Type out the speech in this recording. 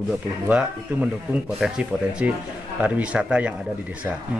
2022 itu mendukung potensi-potensi pariwisata yang ada di desa.